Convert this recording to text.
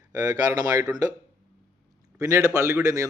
കാരണമായിട്ടുണ്ട്. പിന്നീട് പള്ളിയുടെ